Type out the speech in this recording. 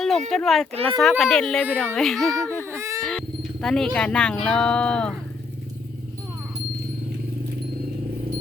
ลุกจนว่าละสาวกระเด็นเลยพี่น้องเอ้ย ตอนนี้ก็นั่งรอ